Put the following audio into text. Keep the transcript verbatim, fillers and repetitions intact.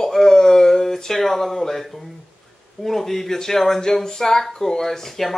Eh, c'era, l'avevo letto, un- uno che gli piaceva mangiare un sacco, eh, si chiamava.